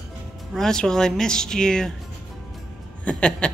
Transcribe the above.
Roswell, I missed you.